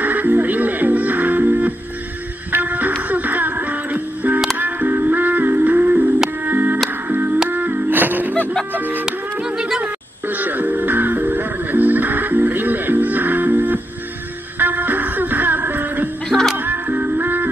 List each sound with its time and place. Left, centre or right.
0.0 s music: right
9.0 s music: centre
10.2 s music: right
16.3 s music: centre
16.5 s music: right